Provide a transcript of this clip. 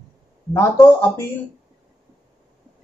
ना तो अपील।